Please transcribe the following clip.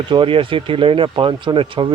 84થી લઈને 526.